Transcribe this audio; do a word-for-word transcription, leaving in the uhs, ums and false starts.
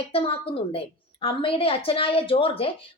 വ്യക്തമാക്കുന്നുണ്ട്. അമ്മയുടെ അച്ഛനായ ജോർജ്.